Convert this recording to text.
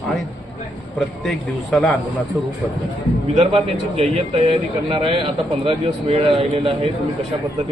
आणि प्रत्येक दिवसाला आंदोलनाचं रूप बदलत. विदर्भात याची जय्यत तयारी करणार आहे. आता 15 दिवस वेळ राहिलेला आहे. तुम्ही कशा पद्धतीने?